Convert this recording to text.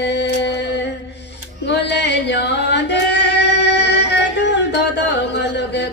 Ngule nyode dul dodo ngulug.